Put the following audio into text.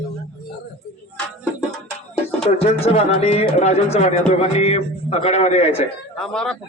सज्जन चव्हाण आणि राजन चव्हाण या दोघांनी आखाड्यामध्ये यायचंय.